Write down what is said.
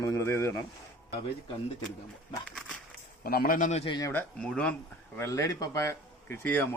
നിങ്ങളിത് ചെയ്ത് കാണണം. കാബേജ് കണ്ടിച്ചെടുക്കാൻ പോകും. അപ്പോൾ നമ്മളെന്നാന്ന് വെച്ച് കഴിഞ്ഞാൽ ഇവിടെ മുഴുവൻ വെള്ളേടി പപ്പായ കൃഷി ചെയ്യാൻ.